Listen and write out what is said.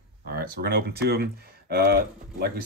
All right, so we're gonna open two of them. Like we